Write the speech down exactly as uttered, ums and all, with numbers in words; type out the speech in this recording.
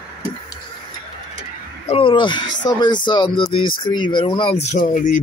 Allora, sto pensando di scrivere un altro libro.